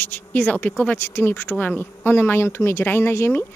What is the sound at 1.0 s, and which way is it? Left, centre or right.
A man's voice, left.